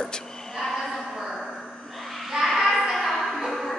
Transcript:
That doesn't work. That has to happen before.